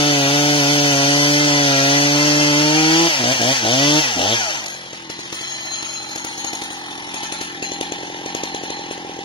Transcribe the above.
(no speech)